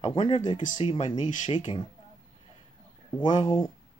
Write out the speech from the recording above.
I wonder if they could see my knee shaking. Well,